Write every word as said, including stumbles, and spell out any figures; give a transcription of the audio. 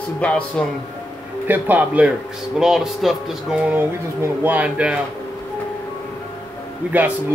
About some hip hop lyrics. With all the stuff that's going on, we just want to wind down. We got some.